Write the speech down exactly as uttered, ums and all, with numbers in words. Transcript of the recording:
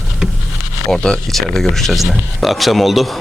Orada içeride görüşeceğiz yine. Akşam oldu.